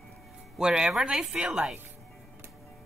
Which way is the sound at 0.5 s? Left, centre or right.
Centre.